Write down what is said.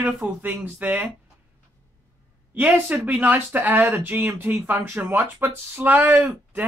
Beautiful things there. Yes, it'd be nice to add a GMT function watch, but slow